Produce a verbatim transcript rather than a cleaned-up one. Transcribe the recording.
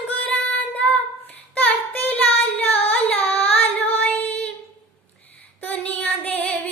गुरां दा, धरती लालो लाल होई। दुनिया दे।